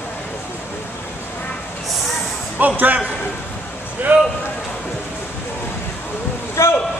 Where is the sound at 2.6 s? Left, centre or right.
Right.